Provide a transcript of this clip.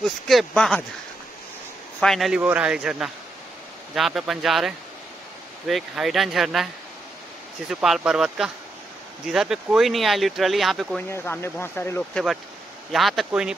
उसके बाद फाइनली वो रहा है झरना जहाँ पे अपन जा रहे हैं। तो एक हाइडन झरना है शिशुपाल पर्वत का, जिधर पे कोई नहीं आया, लिटरली यहाँ पे कोई नहीं आया। सामने बहुत सारे लोग थे बट यहाँ तक कोई नहीं।